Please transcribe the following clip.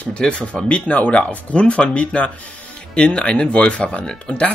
Mit Hilfe von Midna oder aufgrund von Midna in einen Wolf verwandelt. Und da